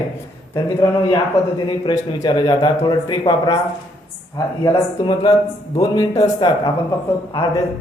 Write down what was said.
तर मित्रांनो, या पद्धतीने प्रश्न विचारले जातात. थोडं ट्रिक वापरा. हा, याला तुम्हाला 2 मिनिटं असतात, आपण फक्त अर्ध्या.